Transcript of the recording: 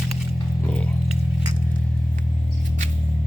นี่